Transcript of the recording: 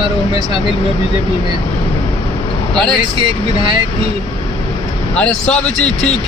समारोह में शामिल हुए बीजेपी में। कांग्रेस के एक विधायक थी। अरे सब चीज ठीक।